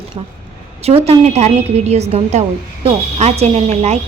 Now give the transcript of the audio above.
જો તમને ધાર્મિક વિડીયોઝ ગમતા હોય તો આ ચેનલને લાઇક.